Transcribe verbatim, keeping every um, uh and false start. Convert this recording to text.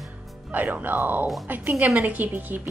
I don't know. I think I'm gonna keepy keepy.